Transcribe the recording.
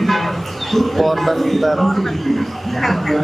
Porbandar.